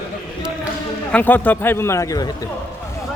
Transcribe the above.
한 쿼터 8분만 하기로 했대.